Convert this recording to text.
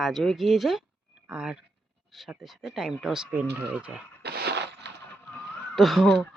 কাজও এগিয়ে যায় আর সাথে সাথে টাইমটাও স্পেন্ড হয়ে যায়। তো।